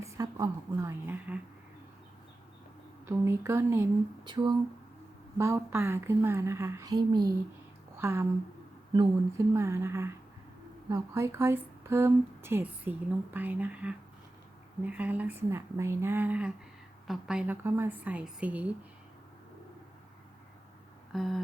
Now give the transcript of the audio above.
ซับออกหน่อยนะคะ ตรงนี้ก็เน้นช่วง เบ้าตาขึ้นมานะคะ ให้มีความ นูนขึ้นมานะคะ เราค่อยๆเพิ่มเฉดสีลงไปนะคะ ลักษณะใบหน้านะคะ ต่อไปเราก็มาใส่สี